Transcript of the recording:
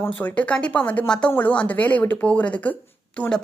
சொல்லிட்டு கண்டிப்பாக வந்து மற்றவங்களும் அந்த வேலையை விட்டு போகிறதுக்கு தூண்ட.